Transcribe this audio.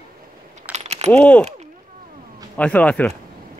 오! 아슬아슬.